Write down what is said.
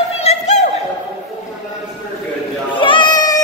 Let's go! Good job. Yay!